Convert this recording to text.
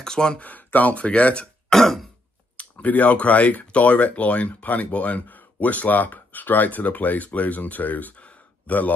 Next one, don't forget, Video Craig, direct line, panic button, Whistlap, straight to the police, blues and twos, the